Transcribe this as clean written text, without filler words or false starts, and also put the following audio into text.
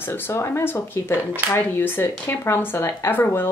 So I might as well keep it and try to use it. Can't promise that I ever will.